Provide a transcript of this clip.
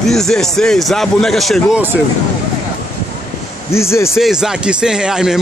16, a boneca chegou, seu. 16 aqui, R$ 100, meu irmão.